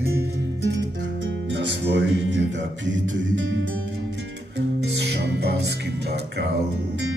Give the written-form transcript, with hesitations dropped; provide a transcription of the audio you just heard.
На свой недопитый с шампанским бокал.